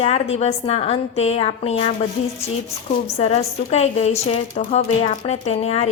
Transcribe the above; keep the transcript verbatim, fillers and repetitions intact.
ચાર દિવસના અંતે આપણી આ બધી જ ચિપ્સ ખૂબ સરસ સુકાઈ ગઈ છે. તો હવે આપણે તેને આ